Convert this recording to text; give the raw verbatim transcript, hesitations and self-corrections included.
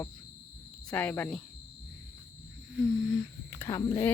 ใส่บัดนี้ อืมขำเลย